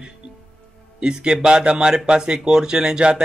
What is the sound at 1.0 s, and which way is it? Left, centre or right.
Speech, centre.